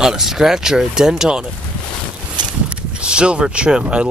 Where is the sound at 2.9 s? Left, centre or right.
Centre.